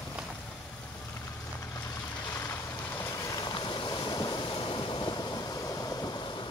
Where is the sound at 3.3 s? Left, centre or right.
Left.